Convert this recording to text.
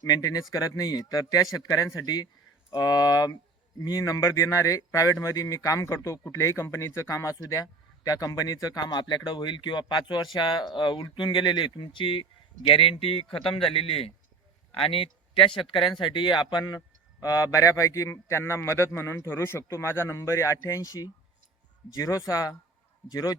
Maintenance करत नाही आहे, तर त्या शेतकऱ्यांसाठी मी नंबर देणार आहे. प्रायव्हेटमध्ये मी काम करतो, कुठल्याही कंपनीचं काम असू द्या, त्या कंपनीचं काम आपल्याकडं होईल किंवा 5 वर्षा उलटून गेलेले आहे, तुमची गॅरंटी खतम झालेली आहे आणि त्या शेतकऱ्यांसाठी आपण बऱ्यापैकी त्यांना मदत म्हणून ठरू शकतो. माझा नंबर आहे 88060.